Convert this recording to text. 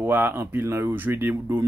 A, anpil nan yo jwe domino.